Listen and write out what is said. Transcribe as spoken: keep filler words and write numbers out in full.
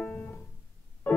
(no speech)